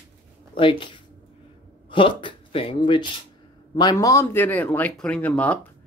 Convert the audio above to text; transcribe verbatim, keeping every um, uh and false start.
like hook thing, which my mom didn't like putting them up.